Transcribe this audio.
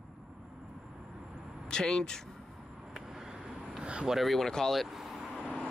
Change, whatever you want to call it.